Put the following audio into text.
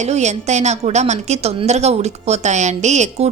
ఎంతైనా కూడా మనకి తొందరగా ఉడికిపోతాయండి, ఎక్కువ.